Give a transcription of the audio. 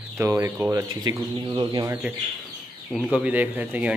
तो एक और अच्छी सी गुड न्यूज़ होगी हमारे लिए। उनको भी देख रहे थे कि।